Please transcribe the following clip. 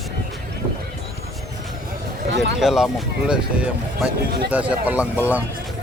જે ઠેલા અમુક ખુલે છે, અમુક પાકી દીધા છે પલંગ બલંગ.